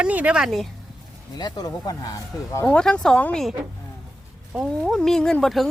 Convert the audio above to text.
นี่เด้อบัดนี้ นี่แหละตัวละ6,500ซื้อเขา โอ้ทั้งสองนี่ โอ้มีเงินบ่ถึง